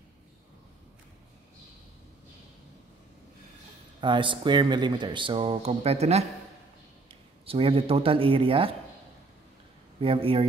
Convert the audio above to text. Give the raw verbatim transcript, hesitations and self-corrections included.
Uh, square millimeters. So, kompleto na. So, we have the total area. We have area.